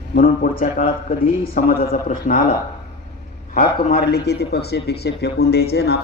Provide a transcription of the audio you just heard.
म्हणून पुढच्या काळात कधीही समाजाचा प्रश्न आला, हाक मारली की ते पक्ष फिक्ष फेकून द्यायचे ना.